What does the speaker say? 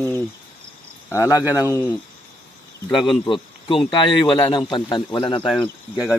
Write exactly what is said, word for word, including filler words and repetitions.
Alaga ng dragon fruit. Kung tayo'y wala nang pantan, wala na tayong gagamit.